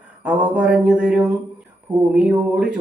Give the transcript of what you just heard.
അവ പറഞ്ഞു തരും. ഭൂമിയോട്.